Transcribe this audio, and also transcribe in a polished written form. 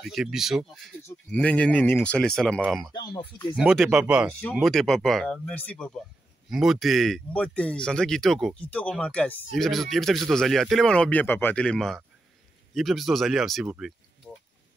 Expliquer biso ndenge nini mosala esalamaka. Mbote papa, mbote papa. Merci papa. Mbote. Mbote. Santé kitoko. Kitoko makasi. Yebisa biso tozali ya. Telema na bien papa, telema. Yebisa biso tozali ya, s'il vous plaît. Bon.